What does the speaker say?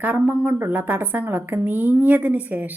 കർമ്മം കൊണ്ടുള്ള തടസ്സങ്ങളൊക്കെ നീങ്ങിയതിന് ശേഷം.